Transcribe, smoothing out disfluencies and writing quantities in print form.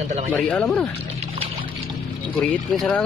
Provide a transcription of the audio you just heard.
Maria lang man. Kuriit ni sarang.